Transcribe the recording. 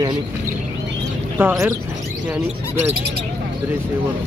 يعني طائر يعني باش dressé.